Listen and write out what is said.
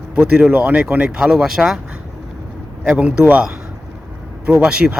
প্রতি রইল অনেক অনেক ভালোবাসা এবং দোয়া। প্রবাসী।